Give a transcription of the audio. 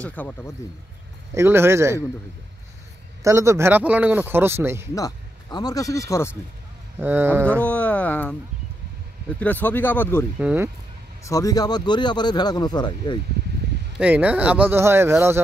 খাবার টাবার দিই না, এগুলো হয়ে যায়। এগুলো হয়ে যায়। তাহলে তো ভেড়া পালনে কোনো খরচ নেই। না, আমার কাছে কিছু খরচ নেই। আমি ধরো প্রায় 6 বিঘা আবাদ করি, 6 বিঘা আবাদ করি, আবার এই ভেড়া কোনো চড়াই। এই না আবাদ হয়, ভেড়াও।